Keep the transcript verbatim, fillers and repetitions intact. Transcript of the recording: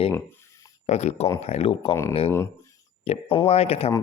ง ก็คือกล้องถ่ายรูปกล้องหนึ่งเก็บเอาไว้ก็ทำ